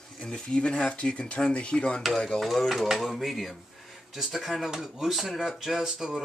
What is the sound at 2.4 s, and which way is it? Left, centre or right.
Speech, centre.